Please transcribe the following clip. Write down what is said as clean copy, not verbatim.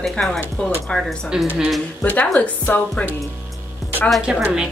They kind of like pull apart or something. But that looks so pretty. I like it.